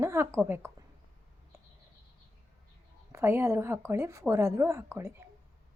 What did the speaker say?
ಹಾಕ್ಕೋಬೇಕು. 5 ಆದರೂ ಹಾಕ್ಕೊಳ್ಳಿ, 4 ಆದರೂ ಹಾಕ್ಕೊಳ್ಳಿ.